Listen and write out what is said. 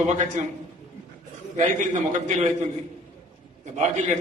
వచ్చినాం. రైతులు ఇంత ముఖం తెలివి అవుతుంది. బాకీలు.